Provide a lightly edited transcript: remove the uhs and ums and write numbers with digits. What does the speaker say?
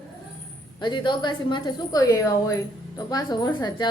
હજી તો અગાસી માથે સુકાઈ આવ્યા હોય તો પાછો વરસાદ ચાલુ.